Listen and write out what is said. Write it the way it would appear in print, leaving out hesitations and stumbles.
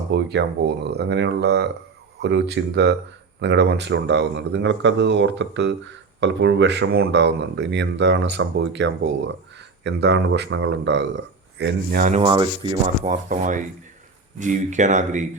സംഭവിക്കാൻ പോകുന്നത്? അങ്ങനെയുള്ള ഒരു ചിന്ത നിങ്ങളുടെ മനസ്സിലുണ്ടാകുന്നുണ്ട്. നിങ്ങൾക്കത് ഓർത്തിട്ട് പലപ്പോഴും വിഷമം ഉണ്ടാകുന്നുണ്ട്. ഇനി എന്താണ് സംഭവിക്കാൻ പോവുക, എന്താണ് പ്രശ്നങ്ങളുണ്ടാകുക, ഞാനും ആ വ്യക്തിയും ആത്മാർത്ഥമായി ജീവിക്കാൻ ആഗ്രഹിക്കുന്നു.